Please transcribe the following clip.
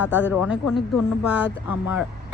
তাদের অনেক অনেক ধন্যবাদ। আমার।